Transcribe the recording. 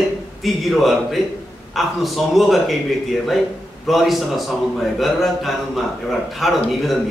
ती गिरोहहरूले आफ्नो समूहका केही व्यक्तिहरूलाई प्रहरीसँग समन्वय गरेर कानुनमा एउटा ठाडो निवेदन।